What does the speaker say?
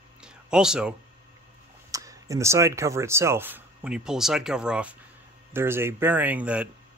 Also, in the side cover itself, when you pull the side cover off, there's a bearing that